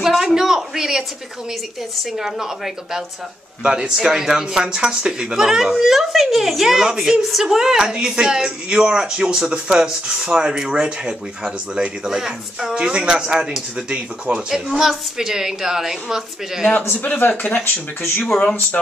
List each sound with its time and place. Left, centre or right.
0.0 s a sound: centre
2.1 s speech: centre
14.7 s speech: centre
17.4 s speech: left